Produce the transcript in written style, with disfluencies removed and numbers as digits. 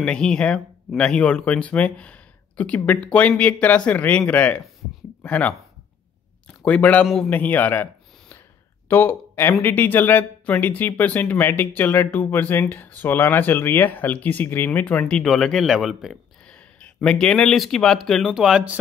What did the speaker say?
नहीं है, ना ही ऑल्ट कॉइन्स में, क्योंकि बिटकॉइन भी एक तरह से रेंग रहा है, है ना, कोई बड़ा मूव नहीं आ रहा है। तो MDT चल रहा है 23%, मैटिक चल रहा है 2%, सोलाना चल रही है हल्की सी ग्रीन में $20 के लेवल पे। मैं गेनर लिस्ट की बात कर लूँ तो आज